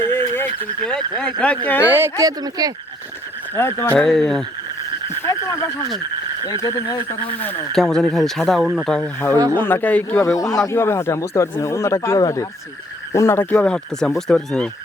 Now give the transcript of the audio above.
এ কে তুমি কে? এই, কেমন জানি খালি সাদা ওন্নাটা, ওই ওন্নাকে কিভাবে, ওন্না কিভাবে হাঁটে আমি বুঝতে পারছি না। ওন্নাটা কিভাবে হাঁটে, ওন্নাটা কিভাবে হাঁটতেছে আমি বুঝতে পারছি না।